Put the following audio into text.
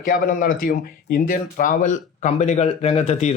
പ്രഖ്യാപനം നടത്തിയും Indian travel കമ്പനികൾ രംഗത്തെത്തിയിരുന്നു.